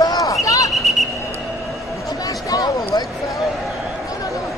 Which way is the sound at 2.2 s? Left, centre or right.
Left.